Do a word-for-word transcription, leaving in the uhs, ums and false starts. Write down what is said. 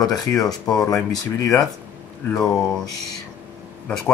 Protegidos por la invisibilidad, los, las